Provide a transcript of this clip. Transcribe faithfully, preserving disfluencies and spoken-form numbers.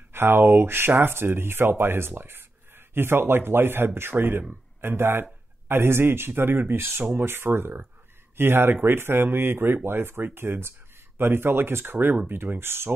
How shafted he felt by his life. He felt like life had betrayed him and that at his age, he thought he would be so much further. He had a great family, great wife, great kids, but he felt like his career would be doing so